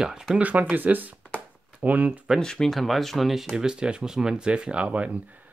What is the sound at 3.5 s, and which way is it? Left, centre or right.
Speech, centre.